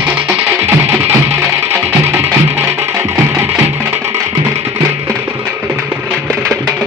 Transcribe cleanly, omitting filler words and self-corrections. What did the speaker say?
(no speech)